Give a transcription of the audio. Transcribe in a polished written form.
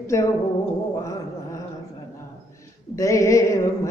हो आराधना देव.